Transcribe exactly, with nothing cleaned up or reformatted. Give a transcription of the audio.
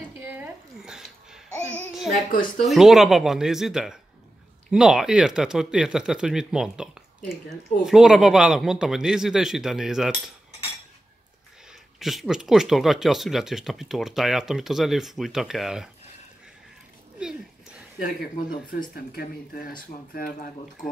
Megkóstolj? Flóra baba, nézz ide! Na, érted, hogy, értetted, hogy mit mondok. Igen. Ó, Flóra babának mondtam, hogy nézz ide, és ide nézett. És most kóstolgatja a születésnapi tortáját, amit az előbb fújtak el. Gyerekek, mondom, főztem, kemény tojás van, felvágott.